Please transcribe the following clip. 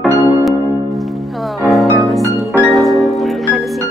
Hello, we're on the scene. Behind the scenes.